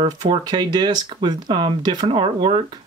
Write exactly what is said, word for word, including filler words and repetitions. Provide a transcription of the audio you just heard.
four K disc with um, different artwork.